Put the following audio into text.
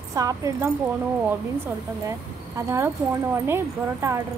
சாப்பிட்டுட்டு தான் போகணும் அப்படின்னு சொல்லிட்டோங்க. அதனால் போன உடனே பரோட்டா ஆர்டர்.